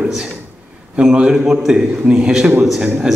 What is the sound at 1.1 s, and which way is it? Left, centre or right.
A man's voice, centre.